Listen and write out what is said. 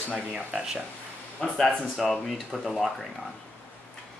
Snugging up that shut. Once that's installed, we need to put the lock ring on.